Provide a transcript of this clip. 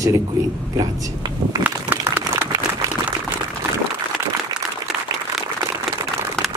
Essere qui. Grazie.